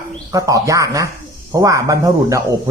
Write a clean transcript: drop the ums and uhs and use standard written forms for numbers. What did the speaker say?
ก็ตอบยากนะ เพราะว่าบรรพบุรุษนะอพ